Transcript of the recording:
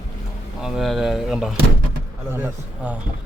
അതെ അതെ അതെ, കണ്ടോ? ആ.